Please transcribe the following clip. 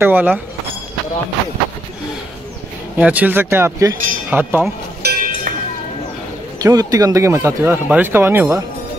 वाला यहाँ छील सकते हैं आपके हाथ पाँव। क्यों इतनी गंदगी मचाते हो यार, बारिश का पानी होगा।